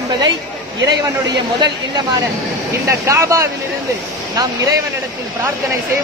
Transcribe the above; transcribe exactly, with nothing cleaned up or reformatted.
என்பதை இறைவனுடைய முதல் இல்லமான இந்த காபாவிலிருந்து நாம் இறைவனிடத்தில் பிரார்த்தனை செய்வோம்.